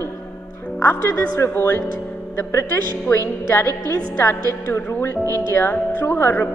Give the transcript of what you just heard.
After this revolt, the British Queen directly started to rule India through her.